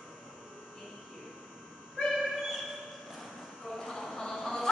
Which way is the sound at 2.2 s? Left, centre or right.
Centre.